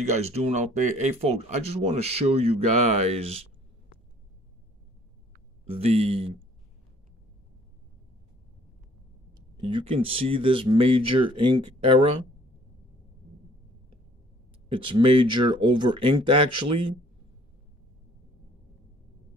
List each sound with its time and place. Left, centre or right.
0.0 s speech: right
5.7 s speech: centre
9.6 s speech: centre
14.7 s speech: right
16.2 s speech: centre
16.4 s speech: right